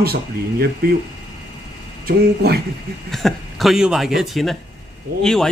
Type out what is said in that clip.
30年嘅錶，終歸佢要賣幾多錢咧？我呢位。